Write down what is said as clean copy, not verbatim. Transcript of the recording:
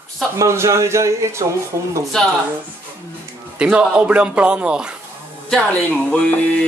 聞上去就係一種好濃真係點都 Opium Blonde 喎。即係你唔會。